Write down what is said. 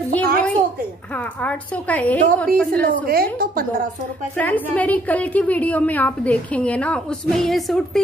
ये 800 के। हाँ, 800 का एक और दो पीस लोगे तो 1500 रुपए। फ्रेंड्स मेरी कल की वीडियो में आप देखेंगे ना, उसमें ये सूट।